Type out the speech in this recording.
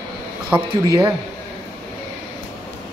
खप क्यों रही है?